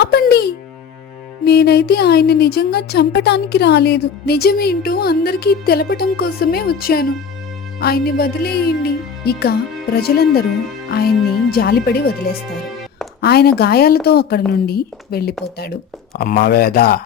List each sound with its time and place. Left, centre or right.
0.0 s speech: left
1.5 s a woman's voice: left
11.5 s a woman's voice: left
13.2 s a woman's voice: left